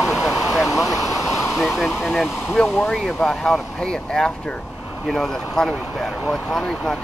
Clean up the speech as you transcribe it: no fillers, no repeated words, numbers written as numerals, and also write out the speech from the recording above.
Is going to spend money. And then we'll worry about how to pay it after, you know, the economy's better. Well, the economy's not.